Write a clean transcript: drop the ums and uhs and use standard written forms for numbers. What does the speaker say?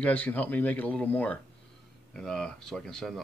You guys can help me make it a little more, and so I can send